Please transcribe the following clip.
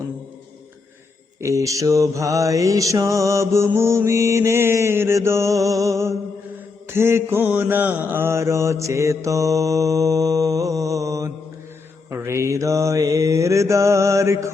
এসো ভাই সব মুমিনের দল, থেকো না আর চেতন। হৃদয়ের দ্বার।